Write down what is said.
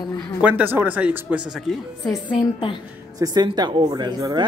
¿Cuántas obras hay expuestas aquí? 60. 60 obras, ¿verdad?